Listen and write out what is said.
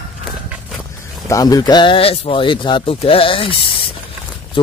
Kita ambil guys, poin 1 guys.